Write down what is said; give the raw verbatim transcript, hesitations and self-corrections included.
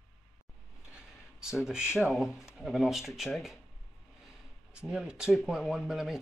So the shell of an ostrich egg is nearly two point one millimeters.